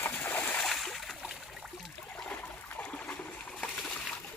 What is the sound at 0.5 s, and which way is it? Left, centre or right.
Splash, centre.